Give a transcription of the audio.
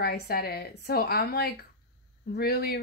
I said it. So I'm like really,